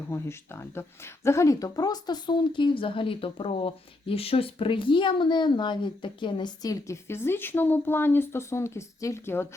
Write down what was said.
Гештальту. Взагалі-то про стосунки, взагалі-то про щось приємне, навіть таке не стільки в фізичному плані стосунки, стільки от.